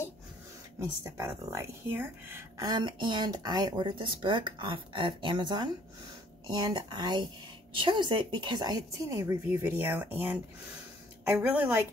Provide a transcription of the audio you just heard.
Let me step out of the light here. And I ordered this book off of Amazon, and I chose it because I had seen a review video, and I really like